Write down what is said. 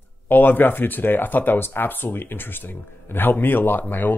All I've got for you today. I thought that was absolutely interesting and helped me a lot in my own